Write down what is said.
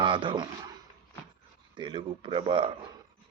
Natham, Telugu Prabha,